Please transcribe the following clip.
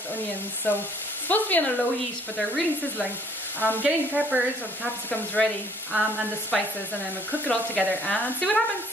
Onions, so it's supposed to be on a low heat, but they're really sizzling. I'm getting the peppers or the capsicums ready, and the spices, and I'm going to cook it all together and see what happens.